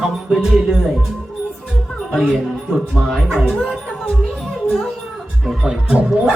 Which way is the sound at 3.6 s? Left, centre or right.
Centre.